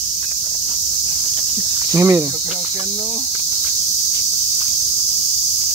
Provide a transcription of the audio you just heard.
Mira. Yo creo que no.